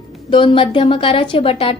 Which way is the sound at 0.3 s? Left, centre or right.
Left.